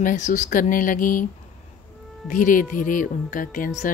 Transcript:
महसूस करने लगी। धीरे धीरे उनका कैंसर।